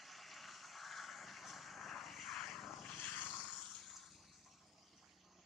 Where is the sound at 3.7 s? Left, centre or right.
Centre.